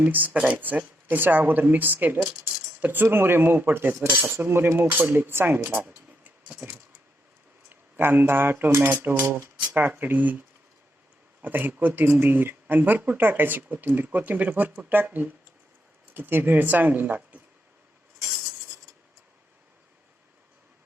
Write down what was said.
Mix करायचं. त्याच्या अगोदर मिक्स केलं तर चुरमुरे मऊ पडतात बरं का. चुरमुरे मऊ पडले की चांगले लागत नाही. आता हे कांदा, टोमॅटो, काकडी, आता ही कोथिंबीर आणि भरपूर टाकायची कोथिंबीर. कोथिंबीर भरपूर टाकली की ती भेळ चांगली लागते.